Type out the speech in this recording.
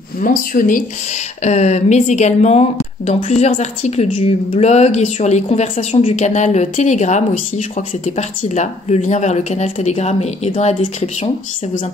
mentionné, mais également dans plusieurs articles du blog et sur les conversations du canal Telegram aussi. Je crois que c'était parti de là. Le lien vers le canal Telegram est dans la description si ça vous intéresse.